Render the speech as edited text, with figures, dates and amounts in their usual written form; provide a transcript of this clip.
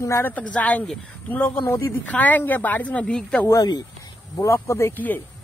किनारे तक जाएंगे, तुम लोगों को नदी दिखाएंगे बारिश में भीगते हुए भी। ब्लॉग को देखिए।